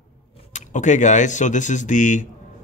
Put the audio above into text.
Okay guys, so this is the